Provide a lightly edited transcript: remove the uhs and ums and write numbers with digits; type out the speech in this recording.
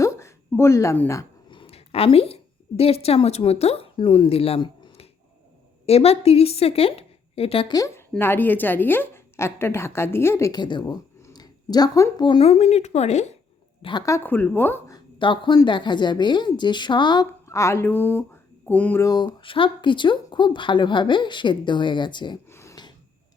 বললাম না। আমি 1.5 চামচ মতো নুন দিলাম। এবার 30 সেকেন্ড এটাকে নাড়িয়ে চাড়িয়ে একটা ঢাকা দিয়ে রেখে দেবো। যখন 15 মিনিট পরে ঢাকা খুলব, তখন দেখা যাবে যে সব আলু, কুমড়ো সব কিছু খুব ভালোভাবে সেদ্ধ হয়ে গেছে।